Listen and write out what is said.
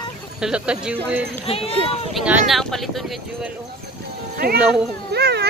Hala ka, Jewel. Ingana ang paliton kay Jewel, oh. No. Mama.